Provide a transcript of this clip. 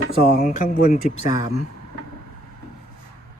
2ข้างบน13